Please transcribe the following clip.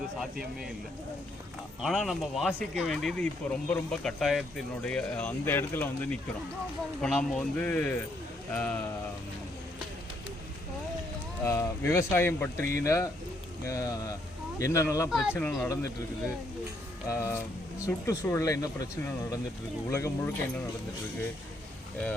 சாத்தியமே இல்லை. ஆனால் நம்ம வாசிக்க வேண்டியது இப்போ ரொம்ப ரொம்ப கட்டாயத்தினுடைய அந்த இடத்துல வந்து நிற்கிறோம். இப்போ நாம் வந்து விவசாயம் பற்றின என்னென்னலாம் பிரச்சனை நடந்துகிட்ருக்குது, சுற்றுச்சூழலில் என்ன பிரச்சனை நடந்துகிட்ருக்கு, உலகம் முழுக்க என்ன நடந்துகிட்ருக்கு.